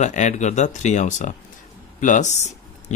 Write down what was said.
Add गर्दा 3 आउँछ, plus.